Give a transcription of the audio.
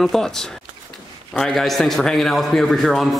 Thoughts. All right, guys, thanks for hanging out with me over here on